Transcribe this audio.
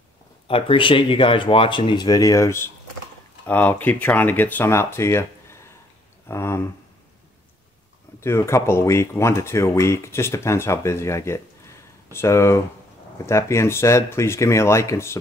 I appreciate you guys watching these videos. I'll keep trying to get some out to you. Do a couple a week, 1 to 2 a week. It just depends how busy I get. So with that being said, please give me a like and subscribe.